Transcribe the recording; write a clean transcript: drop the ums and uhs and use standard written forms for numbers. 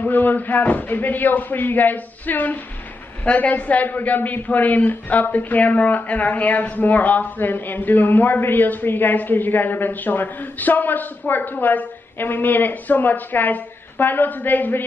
We will have a video for you guys soon. Like I said, we're going to be putting up the camera in our hands more often and doing more videos for you guys because you guys have been showing so much support to us and we mean it so much, guys. But I know today's video